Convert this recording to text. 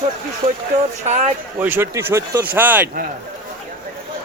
65, 70, 60। 65, 70, 60। হ্যাঁ।